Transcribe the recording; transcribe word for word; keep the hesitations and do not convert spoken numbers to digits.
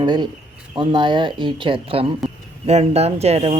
ഒന്നായ ഈ ക്ഷേത്രം രണ്ടാം ചേര.